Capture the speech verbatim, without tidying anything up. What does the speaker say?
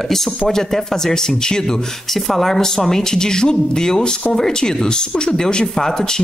Isso pode até fazer sentido se falarmos somente de judeus convertidos. Os judeus, de fato, tinham